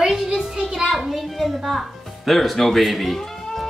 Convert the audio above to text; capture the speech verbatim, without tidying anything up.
Or you should just take it out and leave it in the box. There is no baby.